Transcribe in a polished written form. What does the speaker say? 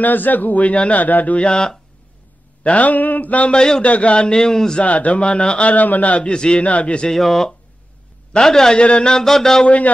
Cakkhuviññāṇadhātuyā taṃ sampayuttakānañca dhammānaṃ ārammaṇapaccayena paccayo. Saddāyatanaṃ sotaviññāṇadhātuyā